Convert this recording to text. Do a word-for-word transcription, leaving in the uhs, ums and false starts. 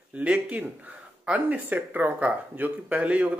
लेकिन अन्य सेक्टरों का जो कि पहले योगदान।